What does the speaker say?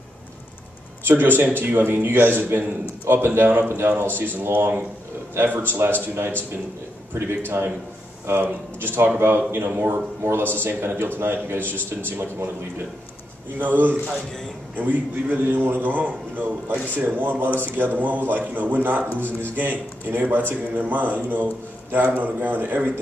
Sergio, same to you. I mean, you guys have been up and down, up and down all season long. Efforts the last two nights have been pretty big time. Just talk about, more or less the same kind of deal tonight. You guys just didn't seem like you wanted to leave it. You know, it was a tight game, and we really didn't want to go home. You know, like you said, one brought us together. One was like, you know, we're not losing this game. And everybody took it in their mind, you know, diving on the ground and everything.